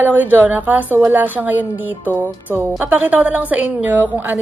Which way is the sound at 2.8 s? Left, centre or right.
Centre.